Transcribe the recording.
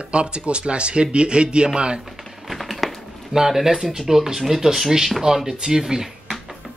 Optical slash HDMI. Now the next thing to do is we need to switch on the TV.